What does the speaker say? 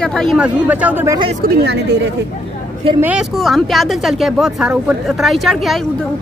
था ये मजदूर बच्चा उधर बैठा है, इसको भी नहीं आने दे रहे थे। फिर मैं इसको, हम पैदल चल के आए, बहुत सारा ऊपर उतराई चढ़ के आए, उधर।